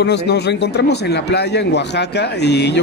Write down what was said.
Nos reencontramos en la playa en Oaxaca y yo